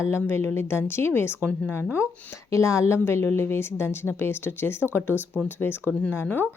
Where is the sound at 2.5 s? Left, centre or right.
Left.